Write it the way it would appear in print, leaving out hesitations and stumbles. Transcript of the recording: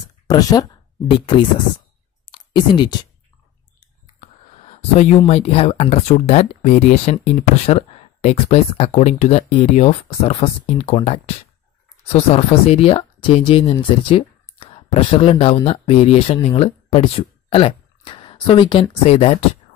Pressure decreases, isn't it? So you might have understood that variation in pressure takes place according to the area of surface in contact. So surface area change ചെയ്യുന്നതനുസരിച്ച് പ്രഷറിലുണ്ടാവുന്ന variation നിങ്ങൾ പഠിച്ചു, അല്ലേ? So we can say that.